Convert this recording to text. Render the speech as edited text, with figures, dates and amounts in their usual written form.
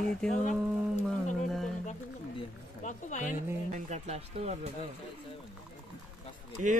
देऊ मलाई। काट्ला जस्तो गर्दा। ए।